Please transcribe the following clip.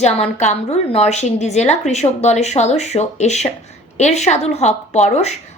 জামান কামরুল, নরসিংদী জেলা কৃষক দলের সদস্য এরশাদুল হক পরশ,